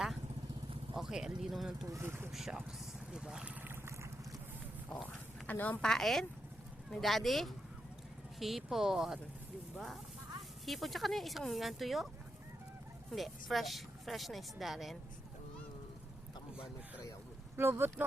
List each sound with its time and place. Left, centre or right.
0.9 s speech: centre
2.0 s speech: right
2.3 s speech: centre
5.0 s a sound: left
5.8 s speech: centre
13.1 s speech: centre
17.6 s speech: right